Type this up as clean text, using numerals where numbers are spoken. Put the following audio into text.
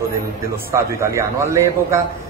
Dello Stato italiano all'epoca.